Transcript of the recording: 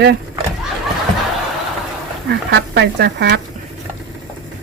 อ ผัดไปจ้ะ ผัด